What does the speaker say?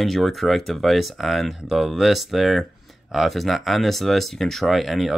Your correct device on the list there. If it's not on this list, you can try any